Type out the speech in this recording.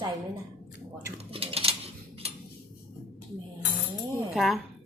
ใจเลยนะ แหม ค่ะ